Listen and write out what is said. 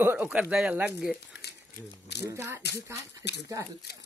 ओकर दया लग गे। झुटा, झुटा, झुटा।